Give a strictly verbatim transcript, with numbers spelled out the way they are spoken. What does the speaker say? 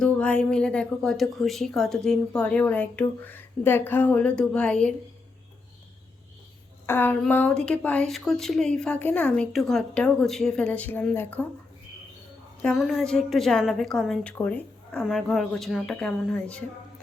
দু ভাই মিলে দেখো কত খুশি, কতদিন পরে ওরা একটু দেখা হলো দু ভাইয়ের। আর মা ওদিকে পায়েস করছিল, এই ফাঁকে না আমি একটু ঘরটাও গুছিয়ে ফেলেছিলাম। দেখো কেমন হয়েছে একটু জানাবে কমেন্ট করে, আমার ঘর গোছানোটা কেমন হয়েছে।